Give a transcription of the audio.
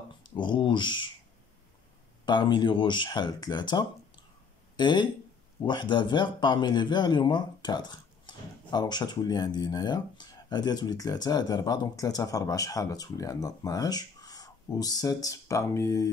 Rouge parmi les rouges شحال؟ 3، et وحده vert parmi les verts اللي هما 4. Alors واش تولي عندي هنايا؟ هادي تولي 3، هادي 4، donc 3 في 4 شحال تولي عندنا؟ 12. و 7 parmi.